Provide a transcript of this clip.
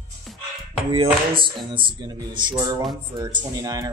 Wheels, and this is going to be the shorter one for 29er.